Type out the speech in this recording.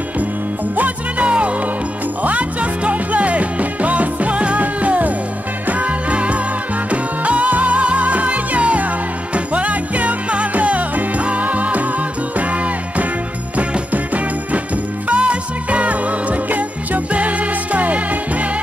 I want you to know I just don't play. 'Cause when I love, oh yeah, when I give my love all the way. First you got to get your business straight.